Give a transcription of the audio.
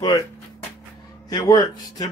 But it works.